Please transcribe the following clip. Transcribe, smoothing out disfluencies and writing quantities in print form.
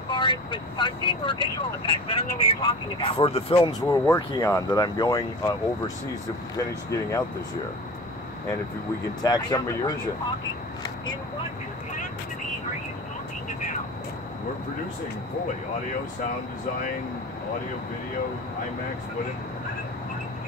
Far as with funding or visual effects, I don't know what you're talking about. For the films we're working on that I'm going overseas to finish getting out this year. And if we can tack some of yours in. In what capacity are you talking about? We're producing fully. Audio, sound design, audio, video, IMAX, whatever.